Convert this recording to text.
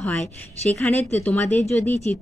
হয়, সেখানে তোমাদের যদি।